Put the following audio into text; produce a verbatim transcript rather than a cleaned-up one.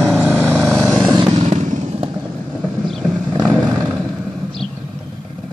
(no speech)